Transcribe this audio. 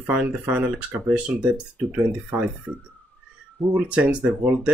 Find the final excavation depth to 25 feet. We will change the wall depth.